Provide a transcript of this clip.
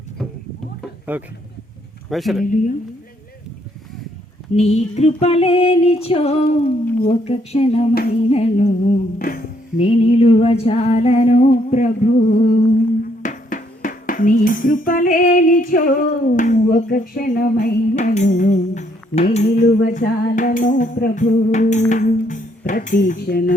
Okay Maheshwara. హల్లెలూయా. నీ కృపలేనిచో ఒక క్షణమైనను నే నిలువజాలను ప్రభు. నీ కృపలేనిచో ఒక క్షణమైనను నే నిలువజాలను ప్రభు. ప్రతి క్షణం.